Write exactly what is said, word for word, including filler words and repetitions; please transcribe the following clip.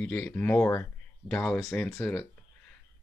More dollars into the.